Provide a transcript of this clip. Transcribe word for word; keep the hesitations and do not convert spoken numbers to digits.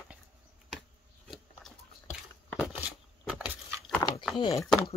Okay, I think